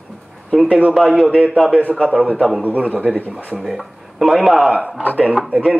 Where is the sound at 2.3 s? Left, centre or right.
Centre.